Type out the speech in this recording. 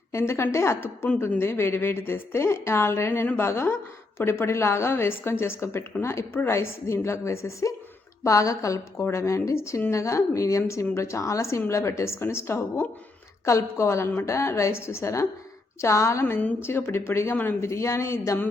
ఎందుకంటే ఆ తుప్పు ఉంటుంది వేడి వేడి తెస్తే. ఆల్రెడీ నేను బాగా పొడి పొడిలాగా వేసుకొని చేసుకొని పెట్టుకున్నా. ఇప్పుడు రైస్ దీంట్లోకి వేసేసి బాగా కలుపుకోవడమే అండి. చిన్నగా మీడియం సిమ్లో, చాలా సిమ్లో పెట్టేసుకొని స్టవ్ కలుపుకోవాలన్నమాట. రైస్ చూసారా, చాలా మంచిగా పొడి పొడిగా మనం బిర్యానీ దమ్.